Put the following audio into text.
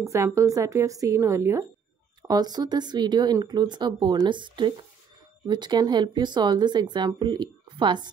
Examples that we have seen earlier. Also, this video includes a bonus trick which can help you solve this example fast.